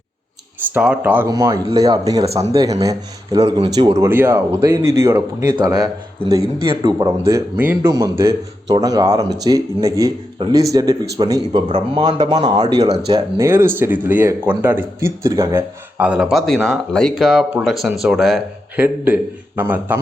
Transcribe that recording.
Start ஆகுமா இல்லையா அப்படிங்கிற சந்தேகமே எல்லோருக்கும் இருந்துச்சு. ஒரு வழியாக உதயநிதியோட புண்ணியத்தால் இந்த இந்தியன் 2 படம் வந்து மீண்டும் வந்து தொடங்க ஆரம்பித்து இன்றைக்கி ரிலீஸ் டேட்டை ஃபிக்ஸ் பண்ணி இப்போ பிரம்மாண்டமான ஆடியோ லான்ச்சை நேரு ஸ்டேடியத்திலேயே கொண்டாடி தீர்த்திருக்காங்க. அதில் பார்த்தீங்கன்னா லைக்கா ப்ரொடக்ஷன்ஸோட ஹெட்டு நம்ம.